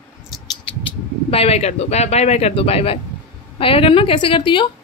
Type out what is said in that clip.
Bye bye कर दो, bye bye bye कर दो, bye bye bye bye करना। कैसे करती हो?